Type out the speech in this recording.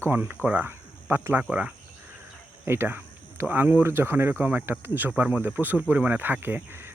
করা, পাতলা করা এইটা। তো আঙুর যখন এরকম একটা ঝোপার মধ্যে প্রচুর পরিমাণে থাকে,